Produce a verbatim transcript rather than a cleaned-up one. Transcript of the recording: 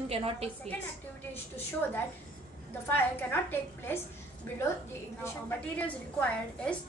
Cannot take place. Second activity is to show that the fire cannot take place below the ignition. Materials required is.